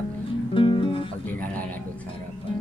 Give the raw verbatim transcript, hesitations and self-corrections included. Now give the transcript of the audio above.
Pag dinala na doon sa harapan.